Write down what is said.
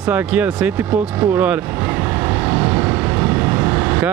Aqui a cento e poucos por hora.